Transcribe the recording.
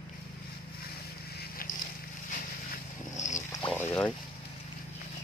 ថយហើយ។